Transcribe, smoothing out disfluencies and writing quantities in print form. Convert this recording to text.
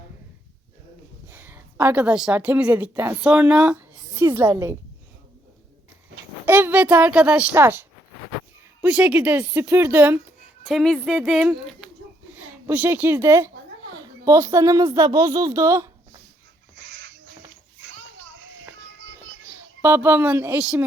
Arkadaşlar temizledikten sonra sizlerleyim. Evet arkadaşlar. Bu şekilde süpürdüm. Temizledim. Bu şekilde bostanımız da bozuldu. Babamın, eşimin.